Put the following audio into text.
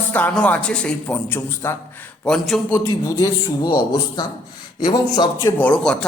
স্থানও আছে, সেই পঞ্চম স্থান, পঞ্চমপতি বুধের শুভ অবস্থান এবং সবচেয়ে বড় কথা।